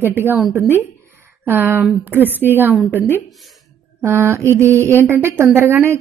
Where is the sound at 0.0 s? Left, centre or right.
Right.